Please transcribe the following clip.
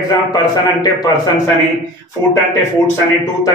Example person అంటే persons అని, foot అంటే ఫుట్స్ అని, టూత్.